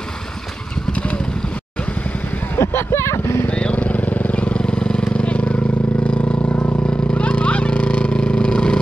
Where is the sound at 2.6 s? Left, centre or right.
Left.